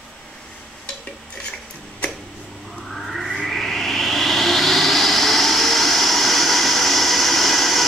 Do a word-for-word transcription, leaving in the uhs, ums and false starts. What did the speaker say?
(no speech)